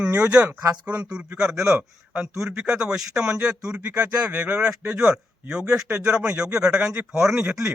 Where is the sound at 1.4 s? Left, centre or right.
Centre.